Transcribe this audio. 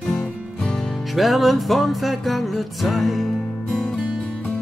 Schwärmen von vergangener Zeit.